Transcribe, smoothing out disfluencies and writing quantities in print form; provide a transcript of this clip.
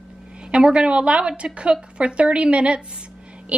And we're going to allow it to cook for 30 minutes.